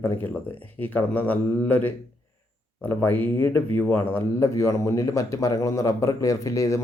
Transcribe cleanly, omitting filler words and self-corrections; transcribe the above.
വിൽപ്പനയ്ക്കുള്ളത്. ഈ കാണുന്ന നല്ല വൈഡ് വ്യൂ ആണ്, നല്ല വ്യൂ ആണ്. മുന്നിൽ മറ്റ് മരങ്ങളൊന്നും rubber clear fill ചെയ്ത്.